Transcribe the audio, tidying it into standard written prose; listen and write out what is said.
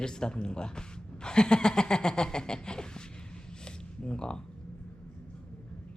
쓰다보는 거야. 뭔가.